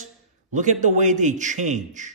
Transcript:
Look at the way they change.